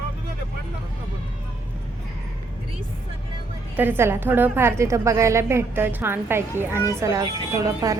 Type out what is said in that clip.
तर चला, थोडंफार तिथं बघायला भेटतं छानपैकी आणि चला थोडंफार.